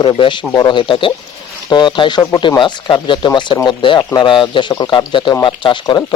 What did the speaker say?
বেশ বড় হয়ে থাকে। তো থাই সরপুঁটি মাছ কার্প জাতীয় মাছের মধ্যে আপনারা যে সকল কার্প জাতীয় মাছ চাষ করেন, তো